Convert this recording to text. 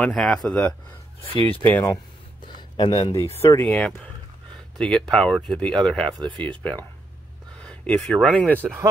One half of the fuse panel, and then the 30 amp to get power to the other half of the fuse panel. If you're running this at home,